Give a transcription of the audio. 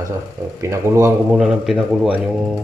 So, pinakuluan ko muna ng pinakuluan yung